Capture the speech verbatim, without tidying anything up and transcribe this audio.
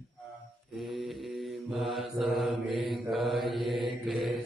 ทิ มาสมิงกายเก.